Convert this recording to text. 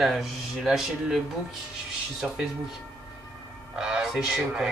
J'ai lâché le book, je suis sur Facebook. C'est chaud quoi.